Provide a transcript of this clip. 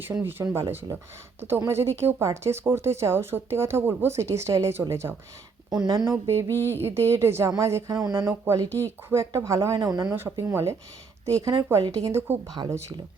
ভীষণ ভীষণ ভালো ছিল। তো তোমরা যদি কেউ পারচেস করতে চাও, সত্যি কথা বলবো, সিটি স্টাইলে চলে যাও। অন্যান্য বেবিদের জামা যেখানে অন্যান্য কোয়ালিটি খুব একটা ভালো হয় না অন্যান্য শপিং মলে, তো এখানের কোয়ালিটি কিন্তু খুব ভালো ছিল।